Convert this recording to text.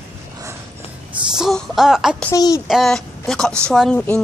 So I played Black Ops 1 in